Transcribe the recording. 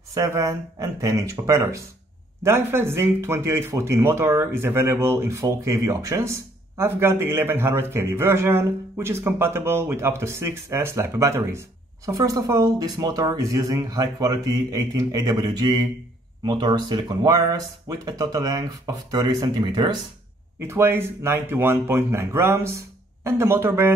7 and 10-inch propellers. The iFlight Xing 2814 motor is available in 4 kV options. I've got the 1100 kV version, which is compatible with up to 6S LiPo batteries. So first of all, this motor is using high quality 18 AWG motor silicone wires with a total length of 30 centimeters. It weighs 91.9 grams, and the motor bed